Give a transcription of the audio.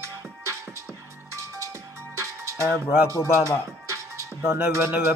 And Barack Obama. Don't never, never.